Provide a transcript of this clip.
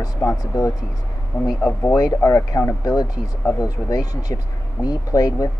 Responsibilities, when we avoid our accountabilities of those relationships we played with.